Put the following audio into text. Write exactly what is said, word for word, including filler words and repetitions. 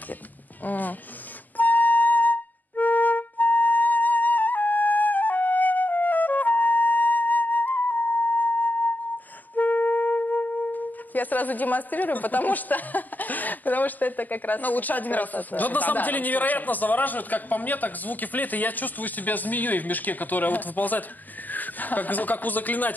Я сразу демонстрирую, потому что, потому что это как раз... Ну, лучше один раз услышать. Но на самом деле невероятно завораживает, как по мне, так звуки флейты. Я чувствую себя змеей в мешке, которая вот выползает, как, как у заклинателя.